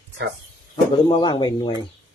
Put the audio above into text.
ครับ เขาก็เลยมาวางไว้หน่วย